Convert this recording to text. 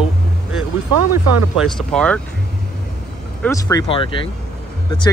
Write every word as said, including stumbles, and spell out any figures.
We finally found a place to park. It was free parking. The ticket.